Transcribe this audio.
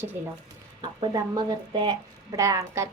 ആവശ്യമില്ലല്ലോ. അപ്പോൾ ഇതമ്മ വെറുതെ ഇവിടെ ആൾക്കാർക്ക്.